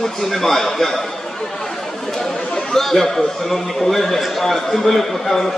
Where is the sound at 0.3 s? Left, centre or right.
Centre.